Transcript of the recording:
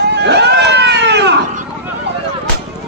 ఏయ్!